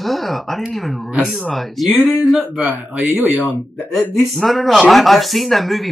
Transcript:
Her. I didn't even realize. You didn't know, bro. Oh, yeah, you're young. This No. I've seen that movie.